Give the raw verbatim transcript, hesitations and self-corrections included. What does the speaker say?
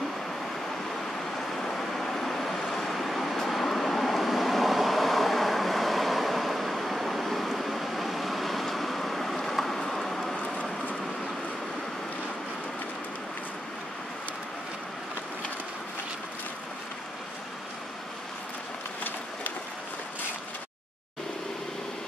(no speech)